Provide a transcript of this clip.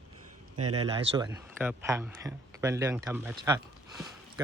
ในหลาย ๆ ส่วนก็พังเป็นเรื่องธรรมชาติ